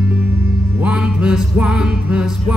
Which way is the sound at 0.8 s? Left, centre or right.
Centre.